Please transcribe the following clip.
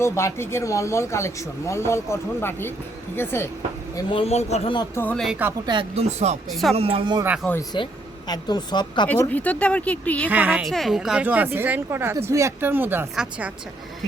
বাটিকের মলমল collection, মলমল cotton batik, ঠিক আছে? এই মলমল কটন অর্থ হলো এই কাপড়টা একদম সফট, এই জন্য মলমল রাখা হয়েছে, একদম সফট কাপড়। ভিতর দিয়ে আবার কি একটু ইয়ে করা আছে, একটু কাজও আছে, ডিজাইন করা আছে, দুই একটার মধ্যে আছে। আচ্ছা আচ্ছা। ঠিক।